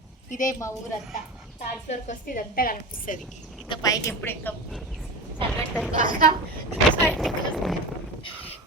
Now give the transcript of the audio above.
ఇదే మా ఊరంతా. థర్డ్ ఫ్లోర్కి వస్తే ఇదంతా కనిపిస్తుంది. ఇంత పైకి ఎప్పుడు ఎక్కం, చలి బాగా బయటికి వస్తే.